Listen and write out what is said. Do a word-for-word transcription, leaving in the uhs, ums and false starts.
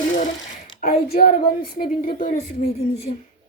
Geliyorum. Ayıcı arabanın üstüne bindirip böyle sürmeyi deneyeceğim.